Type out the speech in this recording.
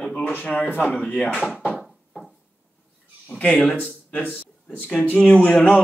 Evolutionary family, yeah. Okay, let's continue with another.